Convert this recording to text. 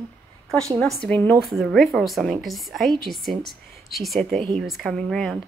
Gosh, he must have been north of the river or something, because it's ages since she said that he was coming round.